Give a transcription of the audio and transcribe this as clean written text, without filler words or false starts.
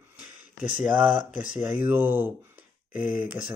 Que se ha ido, que se